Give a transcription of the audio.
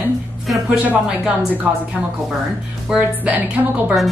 It's gonna push up on my gums and cause a chemical burn, and a chemical burn